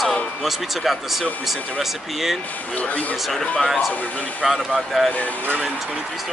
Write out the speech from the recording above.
So once we took out the silk, we sent the recipe in. We were vegan certified, so we're really proud about that, and we're in 23 stores.